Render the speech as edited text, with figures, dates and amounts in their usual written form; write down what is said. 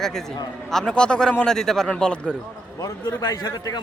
টাকা কেজি। আপনি কত করে মনে দিতে পারবেন বলদ গরু? বলদ গরু 22,000 টাকা।